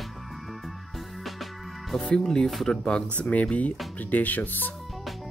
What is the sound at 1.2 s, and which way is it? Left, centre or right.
Music, centre.